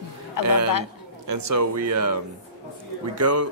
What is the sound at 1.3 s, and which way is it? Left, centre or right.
Speech, right.